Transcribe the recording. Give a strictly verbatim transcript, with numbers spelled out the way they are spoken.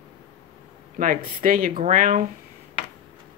Like, stand your ground.